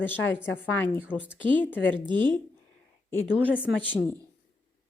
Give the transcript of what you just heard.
Лишаються файні, хрусткі, тверді і дуже смачні.